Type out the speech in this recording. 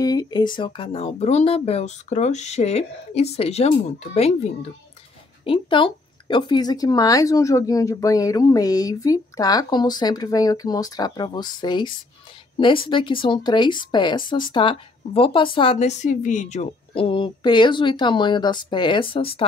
Esse é o canal Bruna Belz Crochê e seja muito bem-vindo. Então, eu fiz aqui mais um joguinho de banheiro Mave, tá? Como sempre, venho aqui mostrar pra vocês. Nesse daqui são três peças, tá? Vou passar nesse vídeo o peso e tamanho das peças, tá?